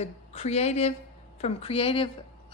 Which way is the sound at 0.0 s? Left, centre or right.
Centre.